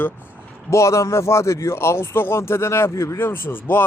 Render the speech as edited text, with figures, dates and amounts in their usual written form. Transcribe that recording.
Bu adam vefat ediyor. Augusto Comte de ne yapıyor biliyor musunuz? Bu